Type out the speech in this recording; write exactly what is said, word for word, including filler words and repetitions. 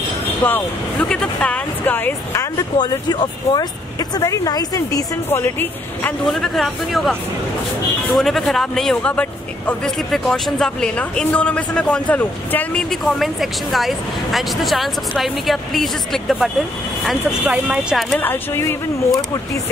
Wow, look at the pants guys, and the quality of course it's a very nice and decent quality. And धोने पे ख़राब तो नहीं होगा? धोने पे ख़राब नहीं होगा, but obviously precautions आप लेना। इन दोनों में से मैं कौन सा लूँ? Tell me in the comment section guys. And जिसने चैनल सब्सक्राइब नहीं किया please just click the button and subscribe my channel. I will show you even more kurti.